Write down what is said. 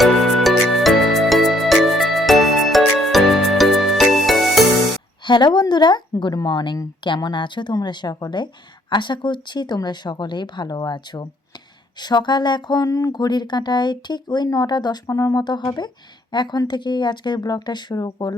Hello বন্ধুরা, good morning. কেমন আছো তোমরা সকলে? আশা করছি তোমরা সকলেই ভালো আছো। সকাল এখন ঘড়ির কাঁটায় ঠিক ওই 9টা 10-15 মতো হবে। এখন থেকেই আজকের ব্লগটা শুরু করলাম।